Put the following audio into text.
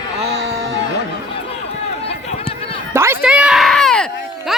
Nice!